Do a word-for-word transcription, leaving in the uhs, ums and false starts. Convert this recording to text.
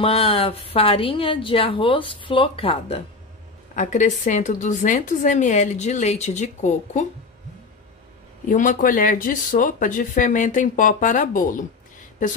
Uma farinha de arroz flocada. Acrescento duzentos mililitros de leite de coco e uma colher de sopa de fermento em pó para bolo.